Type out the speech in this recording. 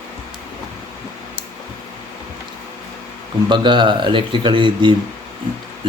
Kumbaga, electrically.